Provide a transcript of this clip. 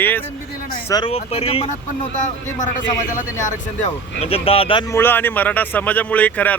हे सर्व आणि त्यांच्या मनात पण नव्हता की मराठा समाजाला त्यांनी आरक्षण द्यावं. म्हणजे दादांमुळे आणि मराठा समाजामुळे खऱ्या.